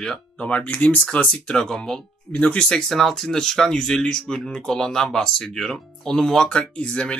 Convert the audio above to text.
Normal bildiğimiz klasik Dragon Ball. 1986 yılında çıkan 153 bölümlük olandan bahsediyorum. Onu muhakkak izlemeli.